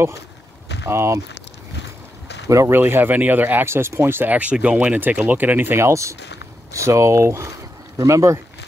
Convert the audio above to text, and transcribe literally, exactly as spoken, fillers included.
Um, we don't really have any other access points to actually go in and take a look at anything else. So remember,